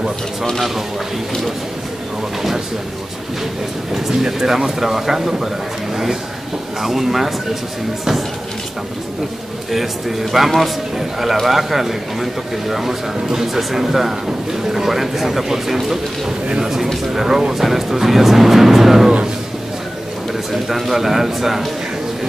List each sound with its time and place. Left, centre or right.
4.1 s speech: right
4.5 s a man's voice: centre
6.8 s a man's voice: centre
9.7 s a man's voice: centre
20.5 s a man's voice: centre